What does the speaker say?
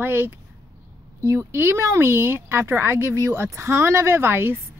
Like, you email me after I give you a ton of advice.